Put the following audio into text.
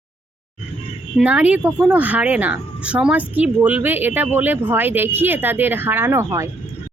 নারী কখনো হারে না, সমাজ কি বলবে এটা বলে ভয় দেখিয়ে তাদের হারানো হয়।